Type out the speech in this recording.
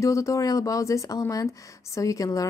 Tutorial about this element so you can learn.